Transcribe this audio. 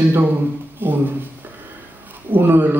Siendo uno de los